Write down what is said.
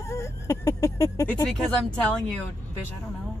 It's because I'm telling you, bitch, I don't know.